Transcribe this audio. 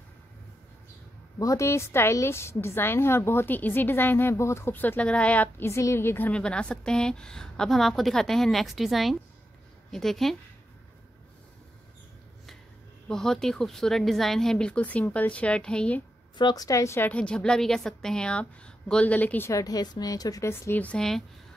बहुत ही stylish design है और बहुत ही इजी डिज़ाइन है, बहुत खूबसूरत लग रहा है। आप इजीली ये घर में बना सकते हैं। अब हम आपको दिखाते हैं नेक्स्ट डिज़ाइन। ये देखें, बहुत ही खूबसूरत डिज़ाइन है, बिल्कुल सिंपल शर्ट है ये, frock style shirt है, झबला भी कह सकते हैं आप। गोल गले की शर्ट है, इसमें छोटे छोटे स्लीव्स हैं।